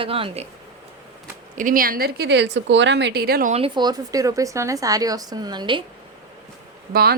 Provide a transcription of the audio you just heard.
ఉంది. ఇది మీ అందరికీ తెలుసు, కోరా మెటీరియల్. ఓన్లీ 450 రూపీస్లోనే శారీ వస్తుందండి. బాగుంది.